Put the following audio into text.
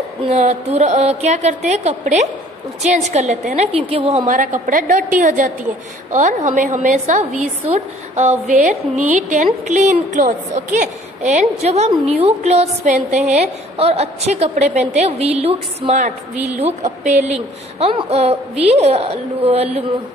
क्या करते हैं, कपड़े चेंज कर लेते हैं ना, क्योंकि वो हमारा कपड़ा डर्टी हो जाती है। और हमें हमेशा we should wear neat and clean clothes, okay. And जब हम न्यू क्लोथ्स पहनते हैं और अच्छे कपड़े पहनते हैं, we look smart, we look appealing. हम वी.